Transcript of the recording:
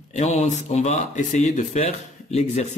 Et on va essayer de faire l'exercice.